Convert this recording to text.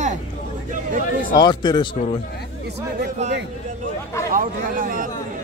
8-13 score है। इसमें देखोगे आउट।